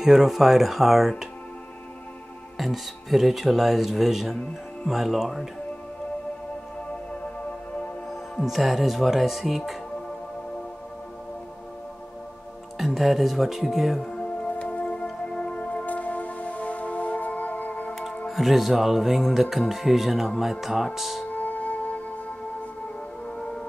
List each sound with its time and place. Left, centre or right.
0.0 s speech: centre
2.5 s speech: centre
8.5 s speech: centre
12.7 s speech: centre
14.1 s music: centre
18.2 s speech: centre
21.3 s music: left
23.2 s music: centre